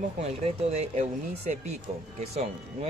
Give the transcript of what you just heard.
Con el reto de Eunice Pico, que son